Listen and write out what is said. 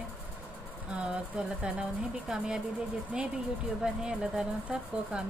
और तो अल्लाह ताला उन्हें भी कामयाबी दे। जितने भी यूट्यूबर हैं अल्लाह ताला उन सबको।